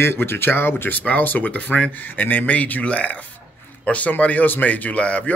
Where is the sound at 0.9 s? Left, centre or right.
Left.